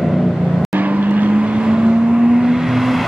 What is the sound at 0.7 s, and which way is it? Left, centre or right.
Vehicle, right.